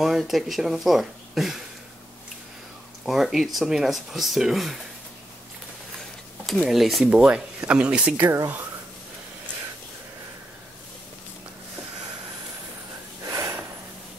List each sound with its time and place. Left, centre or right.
0.0 s speech: centre
3.1 s speech: centre
6.6 s speech: centre
13.3 s snort: right